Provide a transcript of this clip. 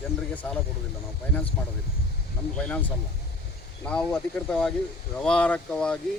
ಜನರಿಗೆ ಸಾಲ ಕೊಡೋದಿಲ್ಲ, ನಾವು ಫೈನಾನ್ಸ್ ಮಾಡೋದಿಲ್ಲ, ನಮ್ಮದು ಫೈನಾನ್ಸ್ ಅಲ್ಲ. ನಾವು ಅಧಿಕೃತವಾಗಿ ವ್ಯವಹಾರಕವಾಗಿ.